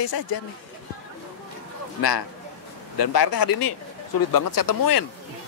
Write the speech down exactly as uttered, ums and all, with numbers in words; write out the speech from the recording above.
Saja nih. Nah, dan Pak R T hari ini sulit banget saya temuin.